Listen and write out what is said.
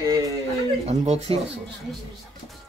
Unboxing.